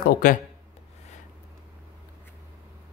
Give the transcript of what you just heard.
Ok.